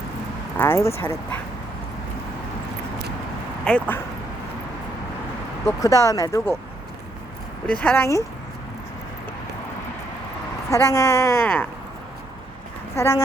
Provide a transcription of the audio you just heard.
아이고, 잘했다. 아이고. 또 그 다음에 누구? 우리 사랑이? 사랑아. 사랑아.